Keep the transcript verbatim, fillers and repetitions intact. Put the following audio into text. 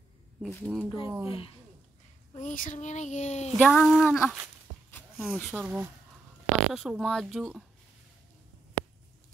Gini dong. Ngisor ngene iki. Jangan ah. Ngisor gua. Pasti suruh maju.